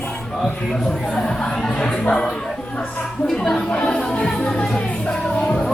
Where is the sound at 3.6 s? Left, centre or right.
Left.